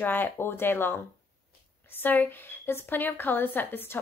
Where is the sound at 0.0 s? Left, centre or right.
Left.